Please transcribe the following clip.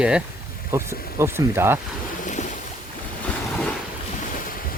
없습니다.